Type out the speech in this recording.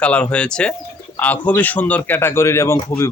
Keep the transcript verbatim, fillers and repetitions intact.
Colour হয়েছে, খুবই সুন্দর ক্যাটাগরির এবং খুবই।